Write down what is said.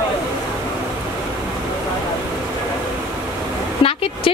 নাকের।